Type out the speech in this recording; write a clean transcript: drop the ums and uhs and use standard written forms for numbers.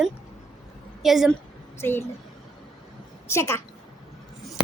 Yazın. Zehirli. Şaka.